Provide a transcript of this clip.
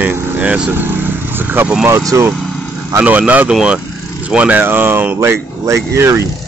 Answer. There's a couple more too. I know another one. There's one at Lake Erie.